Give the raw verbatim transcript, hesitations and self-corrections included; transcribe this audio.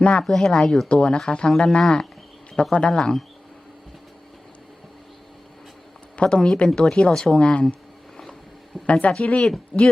นาบเพื่อให้ลายอยู่ตัวนะคะ ทั้งด้านหน้าแล้วก็ด้านหลัง เพราะตรงนี้เป็นตัวที่เราโชว์งาน หลังจากที่รีดยืด